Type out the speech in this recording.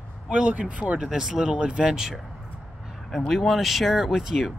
We're looking forward to this little adventure, and we want to share it with you.